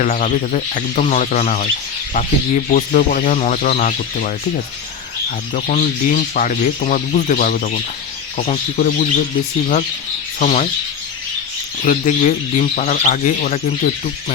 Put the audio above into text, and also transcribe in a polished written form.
লাগাবে যাতে একদম নড়াচড়া না হয়, পাখি গিয়ে বসলেও পরে যেন নড়াচড়া না করতে পারে, ঠিক আছে। আর যখন ডিম পাড়বে তোমরা বুঝতে পারবে তখন, কখন কী করে বুঝবে, বেশিরভাগ সময় ওদের দেখবে ডিম পাড়ার আগে ওরা কিন্তু একটু।